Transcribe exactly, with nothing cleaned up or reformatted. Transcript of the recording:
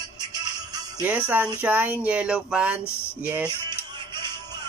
Yes, sunshine, yellow pants. Yes.